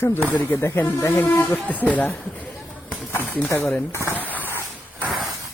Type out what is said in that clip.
চৌধুরীকে দেখেন, দেখেন কি করতেছে এরা, একটু চিন্তা করেন।